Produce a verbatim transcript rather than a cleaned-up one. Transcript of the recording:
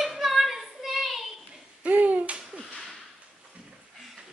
It's not a snake.